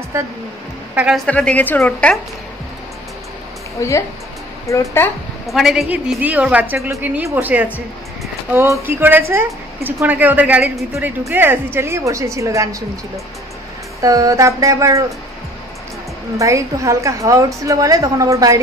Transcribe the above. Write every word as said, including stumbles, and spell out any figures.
রাস্তা, পাকা রাস্তাটা দেখেছো, রোডটা, ওই যে রোডটা, ওখানে দেখি দিদি ওর বাচ্চাগুলোকে নিয়ে বসে আছে। ও কি করেছে, কিছুক্ষণ আগে ওদের গাড়ির ভিতরে ঢুকে এসি চালিয়ে বসেছিল, গান শুনছিল। তো তারপরে আবার বাইরে একটু হালকা হাওয়া উঠছিল বলে তখন আবার বাইরে।